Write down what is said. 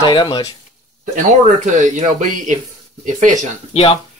Tell you that much. In order to, you know, be efficient. Yeah.